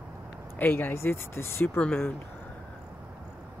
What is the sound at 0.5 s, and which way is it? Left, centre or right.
Speech, left.